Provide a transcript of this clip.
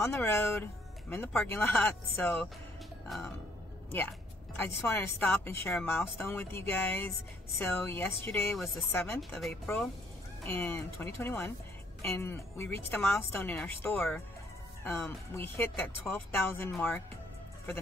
On the road, I'm in the parking lot, so yeah, I just wanted to stop and share a milestone with you guys. So yesterday was the 7th of April in 2021, and we reached a milestone in our store. We hit that 12,000 mark for the